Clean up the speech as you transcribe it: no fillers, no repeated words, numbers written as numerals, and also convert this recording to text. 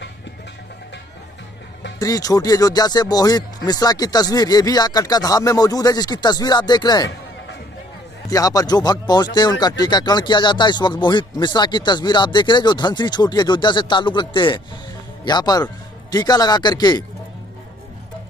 छोटी अयोध्या से मोहित मिश्रा की तस्वीर, ये भी यहाँ कटका धाम में मौजूद है, जिसकी तस्वीर आप देख रहे हैं। यहाँ पर जो भक्त पहुंचते हैं उनका टीकाकरण किया जाता है। इस वक्त मोहित मिश्रा की तस्वीर आप देख रहे हैं, जो धनश्री छोटी अयोध्या से ताल्लुक रखते हैं। यहाँ पर टीका लगा करके।